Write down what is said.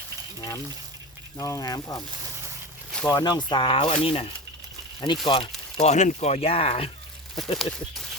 งาม หน่องามพร้อม กอน้องสาวอันนี้น่ะ อันนี้กอนั่นกอหญ้า